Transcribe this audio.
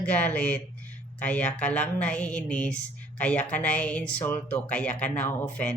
Nagagalit, kaya ka lang naiinis, kaya ka naiinsulto, kaya ka na-offend.